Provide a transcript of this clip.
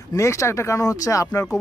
Next একটা কারণ হচ্ছে আপনার।